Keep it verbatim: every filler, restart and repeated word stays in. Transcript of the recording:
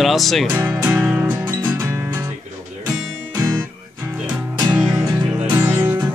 I'll sing it. Take it over there. Yeah.